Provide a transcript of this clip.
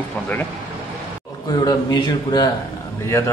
भन्छ क्या। अर्को एउटा मेजर कुरा हामीले याद।